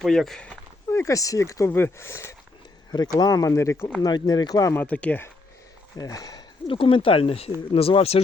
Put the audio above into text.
Як, ну, якась, як то би реклама, не реклама, навіть не реклама, а таке документальне. Називався.